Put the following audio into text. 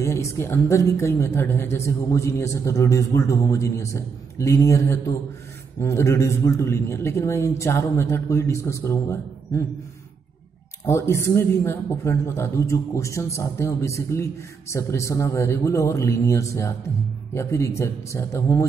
इसके अंदर भी कई मेथड हैं, जैसे होमोजीनियस है तो reducible to homogeneous है, लीनियर है तो reducible to linear, लेकिन मैं इन चारों मेथड को ही डिस्कस करूंगा। और इसमें भी मैं आपको फ्रेंड्स बता दूं, जो क्वेश्चंस आते हैं वो basically separation of variable और लीनियर से आते हैं या फिर एग्जैक्ट से आते हैं।